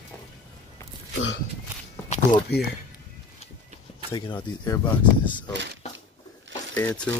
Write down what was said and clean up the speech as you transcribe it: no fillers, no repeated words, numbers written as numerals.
Go up here, taking out these air boxes. So stay tuned.